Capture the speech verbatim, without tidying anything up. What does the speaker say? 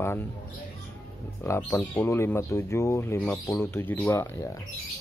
delapan puluh lima tujuh lima puluh tujuh dua ya.